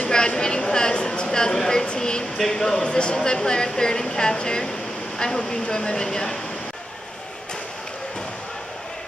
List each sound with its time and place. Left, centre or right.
0.1 s speech: left